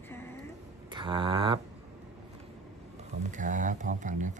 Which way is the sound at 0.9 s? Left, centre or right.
Centre.